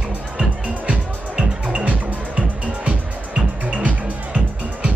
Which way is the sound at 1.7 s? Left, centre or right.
Right.